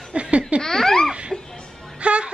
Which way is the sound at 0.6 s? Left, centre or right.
Centre.